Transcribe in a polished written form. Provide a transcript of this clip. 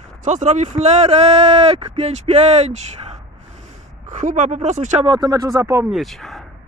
Co zrobi Flerek? 5-5. Kuba po prostu chciałby o tym meczu zapomnieć.